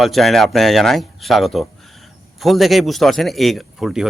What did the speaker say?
চ্যানেলে আপনাদের জানাই স্বাগত। ফুল দেখেই বুঝতে পারছেন এই ফুলটি।